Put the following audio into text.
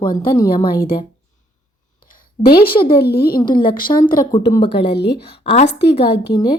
ಅಂತ ನಿಯಮ ಇದೆ. ದೇಶದಲ್ಲಿ ಇಂದು ಲಕ್ಷಾಂತರ ಕುಟುಂಬಗಳಲ್ಲಿ ಆಸ್ತಿಗಾಗಿಯೇ.